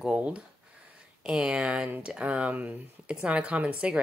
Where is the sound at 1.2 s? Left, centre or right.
Centre.